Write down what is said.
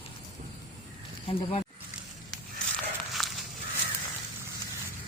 രണ്ട്.